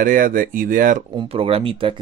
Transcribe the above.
Tarea de idear un programita que